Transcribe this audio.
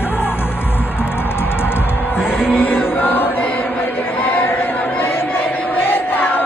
Baby, you rolling with your hair in the wind, baby, without.